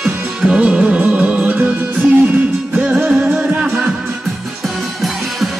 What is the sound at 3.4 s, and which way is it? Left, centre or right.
Music, centre.